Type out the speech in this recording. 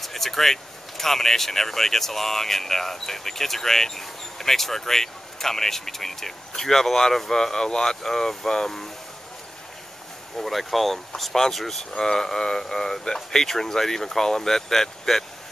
It's a great combination. Everybody gets along, and the kids are great, and it makes for a great combination between the two. You have a lot of what would I call them? Sponsors, that patrons I'd even call them, that.